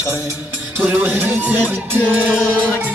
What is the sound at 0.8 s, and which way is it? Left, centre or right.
Music, right.